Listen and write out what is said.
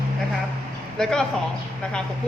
นะครับ แล้วก็2นะครับผมพูด